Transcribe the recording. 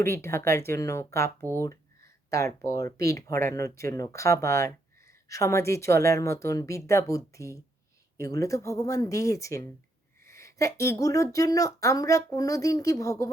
শরীর ঢাকার জন্য কাপড়, তারপর পেট ভরানোর জন্য খাবার, সমাজে চলার মতন বিদ্যা বুদ্ধি, এগুলো তো ভগবান দিয়েছেন। তা এগুলোর জন্য আমরা কোনো দিন কি ভগবান